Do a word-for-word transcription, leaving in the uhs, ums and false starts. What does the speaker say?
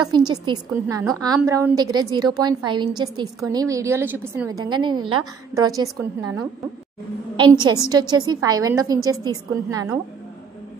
Half inches తీసుకుంటున్నాను. Arm round దగ్గర zero point five inches తీసుకొని వీడియోలో చూపిస్తున్న విధంగా నేను ఇలా డ్రా చేసుకుంటున్నాను. అండ్ చెస్ట్ వచ్చేసి five and half inches తీసుకుంటున్నాను.